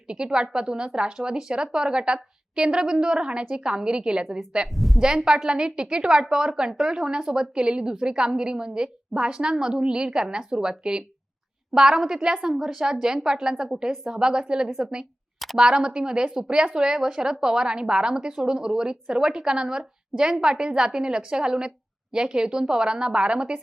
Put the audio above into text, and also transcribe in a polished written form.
Ticket वाटपातूनच Rashtrawadi Sharad Pawar गटात केंद्रबिंदूवर राहण्याची कामगिरी केल्याचं दिसतंय. जयंत पाटलांनी तिकीट वाटपावर कंट्रोल ठेवण्यासोबत केलेली दुसरी कामगिरी म्हणजे भाषणांमधून लीड करण्यास सुरुवात केली. बारामतीतल्या संघर्षात जयंत पाटलांचा कुठे सहभाग असलेला दिसत नाही. बारामतीमध्ये सुप्रिया सुळे व शरद पवार आणि बारामती सोडून उर्वरित सर्व ठिकाणांवर जयंत पाटील जातीने लक्ष घालून येत. या खेळतून पवारांना बारामती.